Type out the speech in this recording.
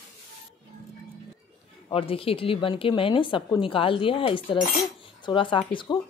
और देखिए इडली बन के मैंने सबको निकाल दिया है। इस तरह से थोड़ा सा आप इसको।